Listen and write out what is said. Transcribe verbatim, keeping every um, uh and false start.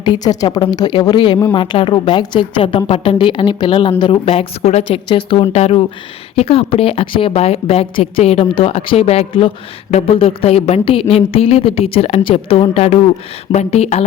Teacher చెప్పడంతో ఎవరు ఏమీ మాట్లాడరు. బ్యాగ్ చెక్ చేద్దాం పట్టండి అని పిల్లలందరూ బ్యాగ్స్ కూడా చెక్ చేస్తూ ఉంటారు. ఇక అప్పుడే అక్షయ్ బ్యాగ్ చెక్ చేయడంతో అక్షయ్ బ్యాగ్లో డబ్బులు దొరుకుతాయి. బంటి నేను తీయలేదు టీచర్ అని చెప్తూ ఉంటాడు. బంటి అలా.